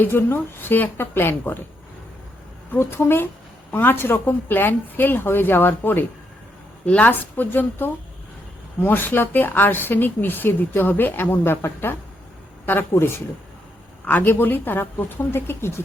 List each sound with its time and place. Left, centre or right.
0.0 s a woman's voice: left
2.7 s a woman's voice: left
6.8 s a woman's voice: centre
7.1 s a woman's voice: left
14.0 s a woman's voice: left